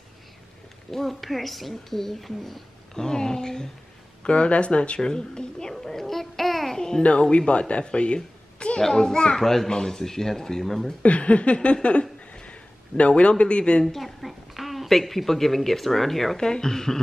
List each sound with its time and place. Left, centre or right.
0.9 s a woman's voice: centre
2.9 s speech: left
4.2 s speech: left
5.0 s speech: left
5.7 s speech: centre
6.7 s a child's voice: centre
7.0 s a man's voice: left
8.8 s speech: centre
9.7 s speech: left
11.0 s a sound: left
13.8 s a sound: centre
15.0 s speech: centre
16.3 s speech: left